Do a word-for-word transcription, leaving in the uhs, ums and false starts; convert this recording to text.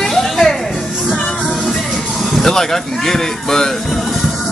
It's like I can get it, but.